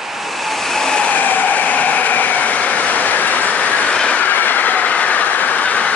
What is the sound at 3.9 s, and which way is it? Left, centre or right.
Train, left.